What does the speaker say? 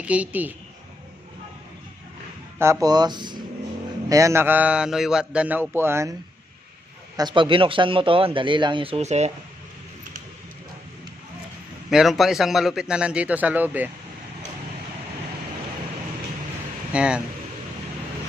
KT. Tapos, ayan, naka Noiwatdan na upuan. Tapos pag binuksan mo to, ang dali lang yung susi. Meron pang isang malupit na nandito sa loob eh. Ayan.